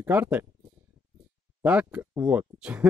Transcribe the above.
Карты. Так вот,